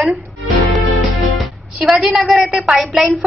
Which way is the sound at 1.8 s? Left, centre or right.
Centre.